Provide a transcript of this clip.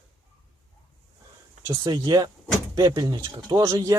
Часы є, пепельничка теж є.